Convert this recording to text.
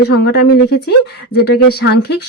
সংজ্ঞাটা আমি লিখেছি, যেটাকে সাংখ্যিক।